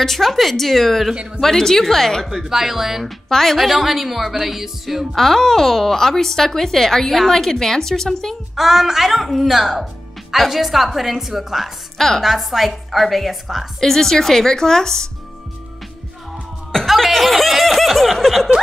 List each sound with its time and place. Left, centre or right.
0.0 s speech: centre
1.1 s speech: right
1.4 s speech: centre
2.4 s speech: centre
3.3 s speech: centre
8.5 s speech: centre
13.7 s speech: centre
16.8 s speech: centre